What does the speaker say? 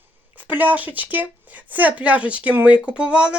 В пляшечки. Це пляшечки ми купували.